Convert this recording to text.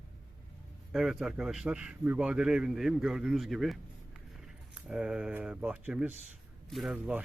Evet arkadaşlar, mübadele evindeyim. Gördüğünüz gibi bahçemiz biraz.